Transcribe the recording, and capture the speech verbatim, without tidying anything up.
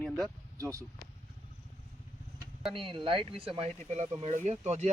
અંદર જોશું. ની લાઇટ વિશે માહિતી પહેલાં તો મેળવીએ તો જે.